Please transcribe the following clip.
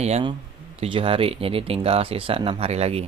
yang 7 hari. Jadi tinggal sisa 6 hari lagi.